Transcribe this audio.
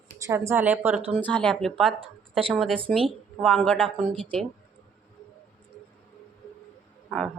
छान झाले, परतून झाले आपले पात. त्याच्यामध्येच मी वांगं टाकून घेते. हा.